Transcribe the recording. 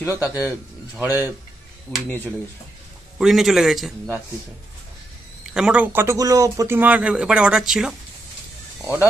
ছিল, তাকে ঝড়ে উড়িয়ে নিয়ে চলে গেছে। উড়িয়ে নিয়ে চলে গেছে রাত্রিতে। মোট কতগুলো প্রতিমার এবারে অর্ডার ছিল? অর্ডার।